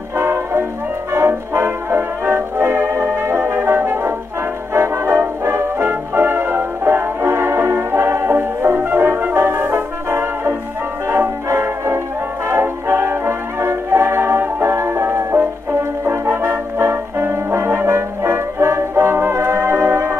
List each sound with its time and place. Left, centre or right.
0.2 s music: right
1.1 s brass instrument: right
4.7 s music: right
8.7 s brass instrument: right
11.4 s music: right
16.1 s brass instrument: right